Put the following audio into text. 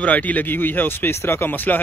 Variety लगी हुई है उस पर इस तरह का मसला है।